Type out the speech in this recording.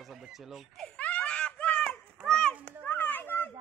सब बच्चे लोग।